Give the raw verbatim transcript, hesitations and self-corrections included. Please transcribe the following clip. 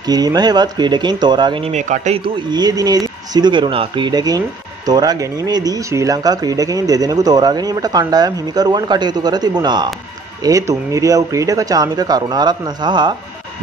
කිරීම හෙවත් ක්‍රීඩකයින් තෝරා ගැනීමේ කටයුතු ඊයේ දිනේදී සිදු කෙරුණා. ක්‍රීඩකයින් තෝරා ගැනීමේදී ශ්‍රී ලංකා ක්‍රීඩකයින් දෙදෙනෙකු තෝරා ගැනීමට කණ්ඩායම් හිමිකරුවන් කටයුතු කර තිබුණා. ඒ තුන් ඉරියව් ක්‍රීඩක චාමික කරුණාරත්න සහ.